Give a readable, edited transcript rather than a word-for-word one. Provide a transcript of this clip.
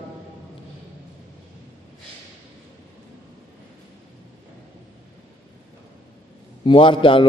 Moartea